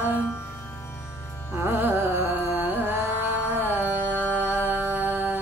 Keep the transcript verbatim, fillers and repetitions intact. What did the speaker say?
ಆ.